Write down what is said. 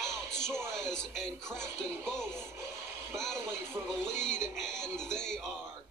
Out. Soares and Crafton both battling for the lead, and they are.